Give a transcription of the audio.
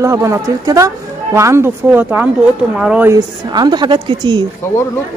كلها بناطيل كده، وعنده فوط وعنده قطن عرايس، عنده حاجات كتير. صوروا.